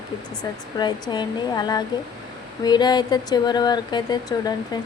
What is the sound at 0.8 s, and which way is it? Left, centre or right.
Speech, centre.